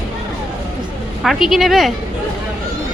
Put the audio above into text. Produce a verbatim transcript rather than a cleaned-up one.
আর কি কি নেবে?